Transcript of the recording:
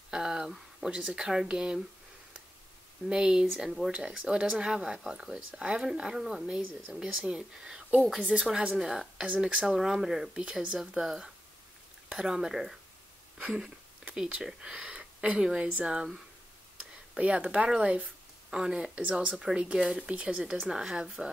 Which is a card game, Maze, and Vortex. Oh, it doesn't have iPod Quiz. I don't know what Maze is. I'm guessing it. Oh, because this one has an accelerometer because of the pedometer feature. Anyways, but yeah, the battery life on it is also pretty good because it does not have